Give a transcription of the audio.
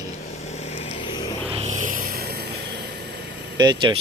Peb tsoom.